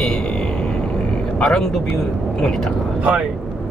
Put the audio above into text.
アラウンドビューモニター。はい。